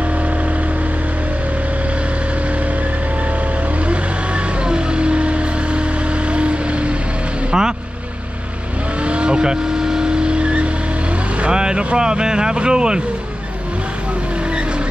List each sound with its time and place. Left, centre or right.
3.8 s vehicle: right
7.5 s vehicle: right
9.0 s vehicle: right